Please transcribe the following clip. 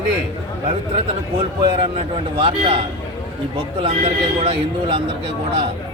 పవిత్రతను కోల్పోయారన్నటువంటి వార్త ఈ భక్తులందరికీ కూడా, హిందువులందరికీ కూడా.